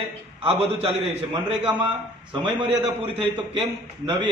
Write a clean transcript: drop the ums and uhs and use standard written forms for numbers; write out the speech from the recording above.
આ બધું ચાલી રહ્યું છે. મનરેગામાં સમય મર્યાદા પૂરી થઈ તો કેમ નવી?